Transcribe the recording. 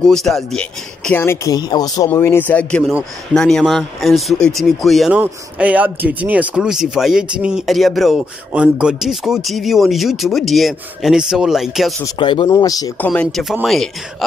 Gold Stars deɛ, kea ne ke ɛwɔ so ɔmo win saa game no na nneɛma nso ɛtumi kɔ yie no. Ɛyɛ update ne exclusive a yɛtumi ɛde abrɛ wo on Godisco TV on YouTube deɛ, ɛne sɛ wo like, subscribe no, wahyɛ comment fama yɛ.